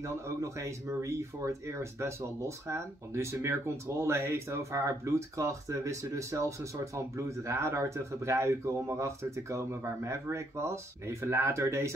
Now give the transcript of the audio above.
Dan ook nog eens Marie voor het eerst best wel losgaan. Want nu ze meer controle heeft over haar bloedkrachten, wist ze dus zelfs een soort van bloedradar te gebruiken om erachter te komen waar Maverick was. En even later deze